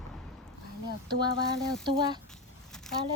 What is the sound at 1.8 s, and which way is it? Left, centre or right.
Speech, centre.